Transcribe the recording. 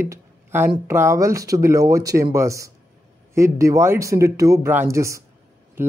And travels to the lower chambers. It divides into two branches.